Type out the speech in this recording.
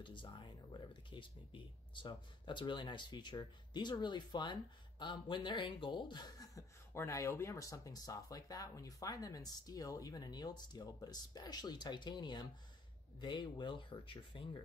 Design or whatever the case may be. So that's a really nice feature. These are really fun when they're in gold or niobium or something soft like that. When you find them in steel, even annealed steel, but especially titanium, they will hurt your fingers.